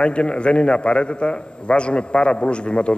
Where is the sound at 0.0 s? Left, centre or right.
Left.